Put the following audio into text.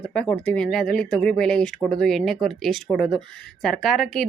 ರೂಪಾಯಿ ಕೊಡ್ತೀವಿ ಅಂದರೆ ಅದರಲ್ಲಿ ತೊಗರಿಬೇಳೆ ಎಷ್ಟು ಕೊಡೋದು, ಎಣ್ಣೆ ಎಷ್ಟು ಕೊಡೋದು ಸರ್ಕಾರಕ್ಕೆ.